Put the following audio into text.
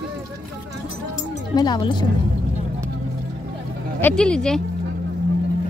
मैं लावला शोना। एती लीजिए।